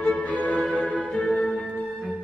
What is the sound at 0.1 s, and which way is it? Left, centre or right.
Music, left.